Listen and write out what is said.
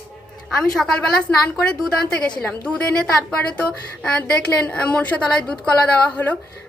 আমি সকালবেলা স্নান করে দুধ আনতে গেছিলাম, দুধ এনে তারপরে তো দেখলেন মনসাতলায় দুধ কলা দেওয়া হলো।